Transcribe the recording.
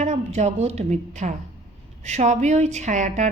জগৎ মিথ্যা, সবই ওই ছায়াটার।